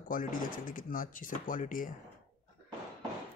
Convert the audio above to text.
Quality देख सकते हैं कितना अच्छी से क्वालिटी है।